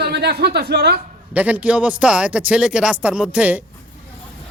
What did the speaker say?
দেখেন কি অবস্থা, একটা ছেলেকে রাস্তার মধ্যে।